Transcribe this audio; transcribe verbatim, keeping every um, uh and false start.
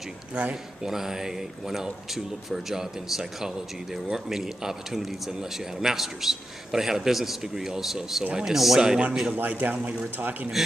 Right. When I went out to look for a job in psychology, there weren't many opportunities unless you had a master's. But I had a business degree also, so I decided. Now I know why you wanted me to lie down while you were talking to me.